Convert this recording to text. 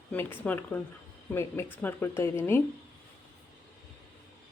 Mix ಮಾಡ್ಕೊಳ್ತಾ ಇದ್ದೀನಿ.